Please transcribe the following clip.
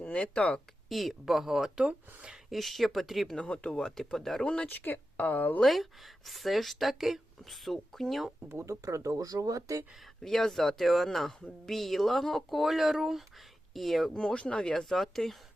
Не так і багато. І ще потрібно готувати подаруночки, але все ж таки сукню буду продовжувати в'язати. Вона білого кольору, і можна в'язати.